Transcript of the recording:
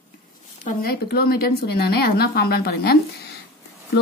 பாருங்க, இப்போ கிலோமீட்டர்னு சொல்லியிருந்தானே, அதெல்லாம் ஃபார்முலான்னு பாருங்க.